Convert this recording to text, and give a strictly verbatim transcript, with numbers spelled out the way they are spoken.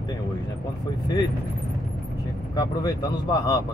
Tem hoje, né? Quando foi feito, tinha que ficar aproveitando os barrancos.